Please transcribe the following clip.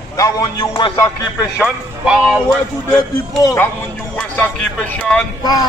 Down US occupation. Power to the people. Down US occupation.